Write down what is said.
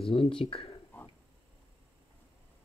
Зонтик.